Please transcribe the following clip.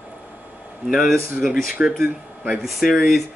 None of this is going to be scripted. Like the series.